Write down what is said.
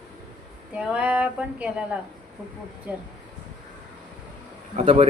तेव्हा पण केलेला खूप उपचार. आता बरे.